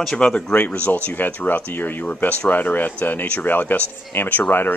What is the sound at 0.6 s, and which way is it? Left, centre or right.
Speech, left.